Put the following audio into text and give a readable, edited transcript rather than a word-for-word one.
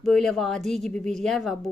Böyle vadi gibi bir yer var.